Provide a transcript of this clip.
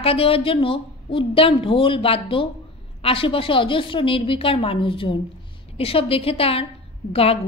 টাকা দেওয়ার জন্য উদ্দাম ঢোল বাদ্য, আশেপাশে অজস্র নির্বিকার মানুষজন। এসব দেখে তার গা।